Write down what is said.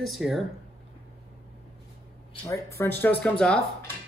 This here. All right, French toast comes off.